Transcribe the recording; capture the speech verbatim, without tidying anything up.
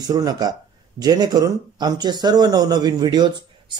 विसरू नका, जेणेकरून आमचे सर्व नवनवीन व्हिडिओज.